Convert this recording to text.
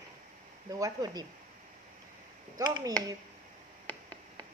ดูวัตถุดิบ ก็มี